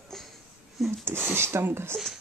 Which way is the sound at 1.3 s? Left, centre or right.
Right.